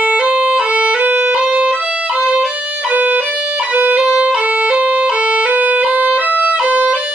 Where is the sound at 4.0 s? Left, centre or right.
Centre.